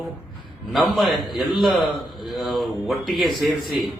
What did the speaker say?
ನಮ್ಮ ಎಲ್ಲ ಒಟ್ಟಿಗೆ ಸೇರಿಸಿ.